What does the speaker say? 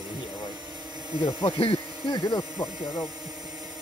Yeah, right. You're gonna fuck that up.